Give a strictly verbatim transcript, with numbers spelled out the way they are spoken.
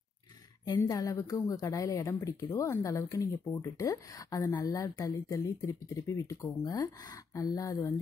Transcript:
எந்த அளவுக்கு உங்கள் கடாயில் இடம் பிடிக்குதோ அந்த அளவுக்கு நீங்கள் போட்டுட்டு அதை நல்லா தள்ளி தள்ளி திருப்பி திருப்பி விட்டுக்கோங்க. நல்லா அது வந்து.